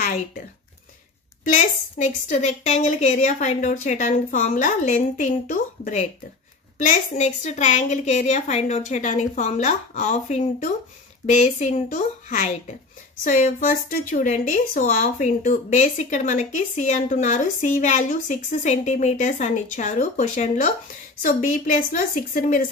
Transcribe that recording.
Height. Plus next రెక్టాంగిల్కి area find out చేయడానికి formula length into breadth. Plus next ట్రయాంగిల్కి area find out చేయడానికి formula half into base into height. So first చూడండి, so half into base ఇక్కడ మనకి C అంటున్నారు, C value 6 centimetres అని ఇచ్చారు క్వశ్చన్లో. So B ప్లేస్లో 6ని మీరు